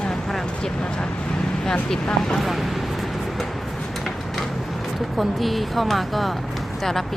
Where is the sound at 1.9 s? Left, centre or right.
Centre.